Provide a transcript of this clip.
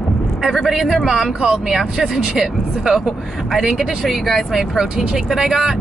Everybody and their mom called me after the gym, so I didn't get to show you guys my protein shake that I got.